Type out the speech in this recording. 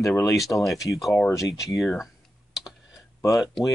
They released only a few cars each year. But we